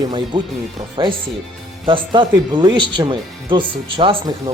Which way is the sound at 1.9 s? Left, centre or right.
Right.